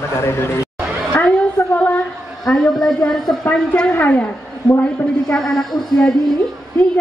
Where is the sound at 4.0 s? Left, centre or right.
Left.